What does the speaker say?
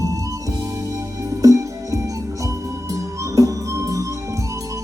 (no speech)